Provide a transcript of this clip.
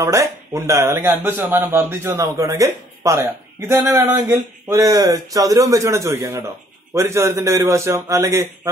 അവിടെ ഉണ്ടായത്, അല്ലെങ്കിൽ 50% വർദ്ധിച്ചു എന്ന് നമുക്ക് വേണമെങ്കിൽ പറയാം. ഇത് തന്നെ വേണമെങ്കിൽ ഒരു ചതുരവും വെച്ച് വേണമെങ്കിൽ ചോദിക്കാം കേട്ടോ. ഒരു ചതുരത്തിന്റെ ഒരു വശം അല്ലെങ്കിൽ.